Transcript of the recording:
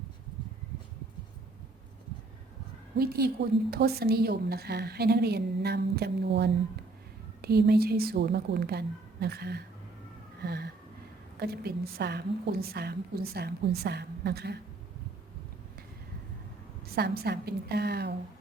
วิธีคูณทศนิยมนะคะ ให้นักเรียนนำจำนวน ที่ไม่ใช่ศูนย์มาคูณกันนะคะ ก็จะเป็น3คูณ3คูณ3คูณ3นะคะ 3 3 เป็น 9